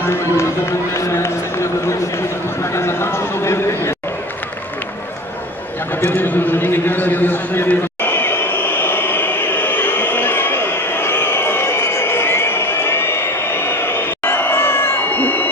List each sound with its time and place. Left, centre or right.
0.0 s run: left
2.6 s a man's voice: left
6.0 s a sound: left